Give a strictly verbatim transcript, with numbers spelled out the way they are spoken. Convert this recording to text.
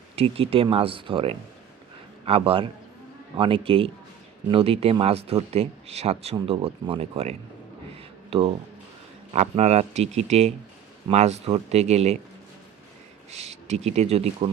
টিকিটে মাছ ধরেন, আবার অনেকেই নদীতে মাছ ধরতে স্বাচ্ছন্দ্যবোধ মনে করেন। তো আপনারা টিকিটে মাছ ধরতে গেলে টিকিটে যদি কোনো।